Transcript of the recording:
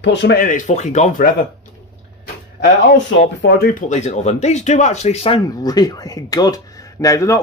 Put something in it, it's fucking gone forever. Also, before I do put these in the oven, these do actually sound really good. Now, they're not